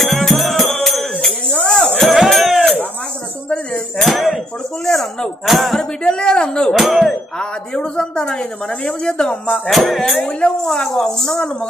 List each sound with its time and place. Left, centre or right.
0.0 s music: centre
2.2 s a sound: centre
4.0 s a sound: centre
5.5 s speech: centre
6.0 s speech: centre
6.7 s a sound: centre
7.3 s speech: centre
9.7 s speech: centre
10.2 s speech: centre